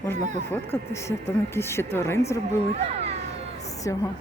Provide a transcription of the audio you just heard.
Можна пофоткатися, там якісь ще тварин зробили з цього.